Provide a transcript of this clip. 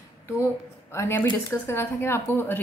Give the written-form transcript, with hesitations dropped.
तो मैंने अभी डिस्कस करा था कि मैं आपको।